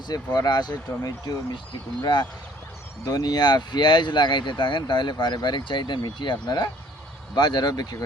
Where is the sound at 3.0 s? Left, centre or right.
Left.